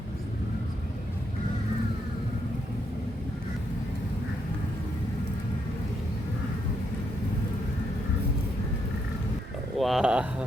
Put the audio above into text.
Wow.